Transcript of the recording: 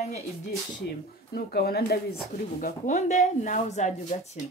Ibyishimo nukabona ndabizi kuri bugakunde, nawe uzajya ugakina.